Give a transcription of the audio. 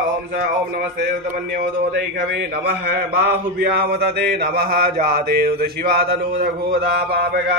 ओम स ओम नमस्ते तमन्योदोदैकवे नमः। बाहुभ्याम तते नमः। जाते उद शिवा तनूदघोदा पापका।